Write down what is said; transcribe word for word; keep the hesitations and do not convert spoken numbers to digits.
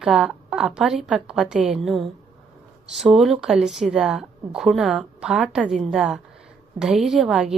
ಅಪರಿಪಕ್ವತೆಯನ್ನು ಸೋಲು ಕಲಿಸಿದ ಗುಣ ಪಾಠದಿಂದ ಧೈರ್ಯವಾಗಿ.